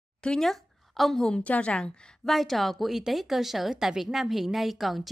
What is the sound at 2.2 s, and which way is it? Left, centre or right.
A woman's voice, centre.